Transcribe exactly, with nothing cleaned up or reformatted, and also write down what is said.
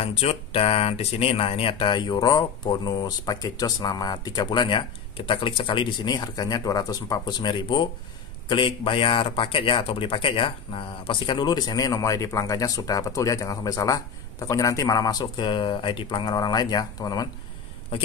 Lanjut, dan di sini nah ini ada euro bonus paket jos selama tiga bulan ya. Kita klik sekali di sini, harganya dua ratus empat puluh sembilan ribu. Klik bayar paket ya atau beli paket ya. Nah, pastikan dulu di sini nomor I D pelanggannya sudah betul ya, jangan sampai salah. Takutnya nanti malah masuk ke I D pelanggan orang lain ya, teman-teman. Oke.